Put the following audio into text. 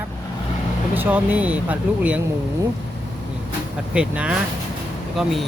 คุณผู้ชมนี่ผัดลูกเลี้ยงหมู นี่ผัดเผ็ดนะ แล้วก็มี